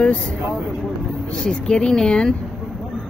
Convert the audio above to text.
She's getting in.